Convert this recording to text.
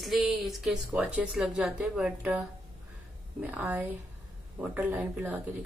इसलिए इसके स्कॉचेस लग जाते हैं, बट मैं आई वाटर लाइन पे लगा के।